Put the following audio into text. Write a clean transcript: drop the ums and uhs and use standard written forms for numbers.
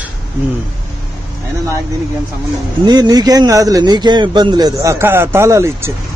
అయినా నాకు దీనికి ఏం సంబంధం? నీకేం కాదులే, నీకేం ఇబ్బంది లేదు. తాళాలు ఇచ్చే.